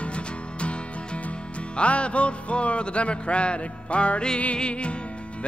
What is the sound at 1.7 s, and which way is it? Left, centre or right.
Music, left.